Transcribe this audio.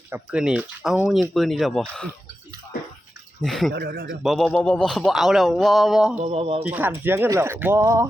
ครับ คืนนี้ เอ้า ยิงปืนอีกแล้วบ่ เดี๋ยว บ่ บ่ บ่เอาแล้ว บ่ บ่ บ่ บ่ บ่ ขี้คร้านเสียเงินแล้ว บ่